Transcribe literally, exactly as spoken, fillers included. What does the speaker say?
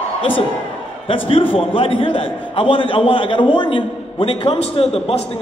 Listen, that's beautiful. I'm glad to hear that. I wanted, I want, I gotta warn you, when it comes to the busting